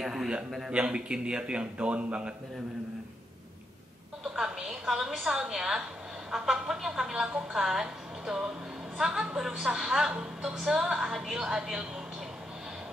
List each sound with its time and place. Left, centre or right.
0.0 s a woman's voice: centre
0.7 s a man's voice: right
4.4 s a woman's voice: centre